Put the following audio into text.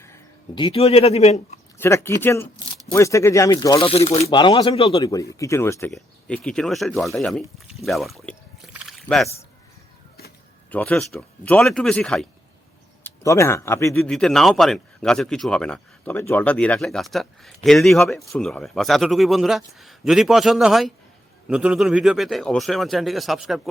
দ্বিতীয় যেটা দিবেন সেটা কিচেন ওয়েস্ট থেকে যে আমি জলটা তৈরি করি, 12 মাস আমি জল তৈরি করি কিচেন ওয়েস্ট থেকে, এই কিচেন ওয়েস্টের জলটাই আমি ব্যবহার করি, ব্যাস যথেষ্ট। জল একটু বেশি খাই, তবে হ্যাঁ আপনি যদি দিতে নাও পারেন গাছের কিছু হবে না, তবে জলটা দিয়ে রাখলে গাছটা হেলদি হবে, সুন্দর হবে। বাস এতটুকুই বন্ধুরা। যদি পছন্দ হয় নতুন নতুন ভিডিও পেতে অবশ্যই আমার চ্যানেলটিকে সাবস্ক্রাইব।